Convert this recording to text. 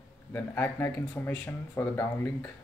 Then ACK-NACK information for the downlink.